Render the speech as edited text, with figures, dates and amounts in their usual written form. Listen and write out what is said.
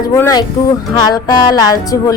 ভাজবো না, একটু হালকা লালচে হলে।